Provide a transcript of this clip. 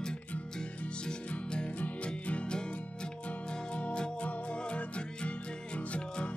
Sister Mary wore three links of